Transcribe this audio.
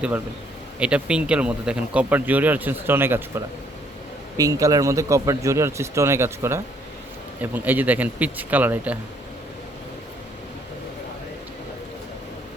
পারবেন। এটা পিঙ্কের মধ্যে দেখেন কপার জরি আর হচ্ছে স্টোনে কাজ করা। পিঙ্ক কালারের মধ্যে কপার জরি আর হচ্ছে স্টোনে কাজ করা। এবং এই যে দেখেন পিচ কালার এটা।